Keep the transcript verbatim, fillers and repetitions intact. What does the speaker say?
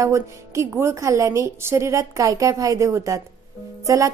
आहोत की गूळ खाल्ल्याने शरीरात काय काय फायदे होतात. चला.